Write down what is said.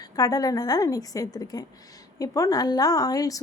கடலெண்ணெய் தான் இன்றைக்கி சேர்த்துருக்கேன். இப்போது நல்லா ஆயில்.